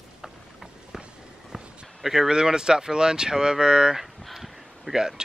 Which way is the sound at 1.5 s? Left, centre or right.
Centre.